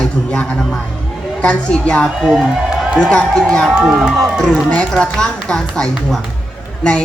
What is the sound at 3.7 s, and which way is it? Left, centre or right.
Speech, centre.